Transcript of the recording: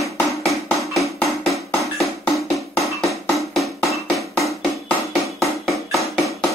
(no speech)